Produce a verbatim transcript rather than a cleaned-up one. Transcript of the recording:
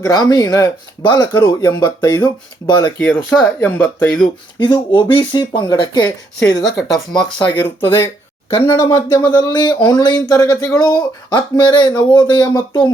ಗ್ರಾಮೀಣ ಬಾಲಕರು ಎಂಬತ್ತೈದು, ಬಾಲಕಿಯರು ಸಹ ಎಂಬತ್ತೈದು. ಇದು O B C ಪಂಗಡಕ್ಕೆ ಸೇರಿದ cut off marks ಆಗಿರುತ್ತದೆ. ಕನ್ನಡ ಮಾಧ್ಯಮದಲ್ಲಿ ಆನ್ಲೈನ್ ತರಗತಿಗಳು ಆತ್ಮೀಯರೇ, ನವೋದಯ ಮತ್ತು.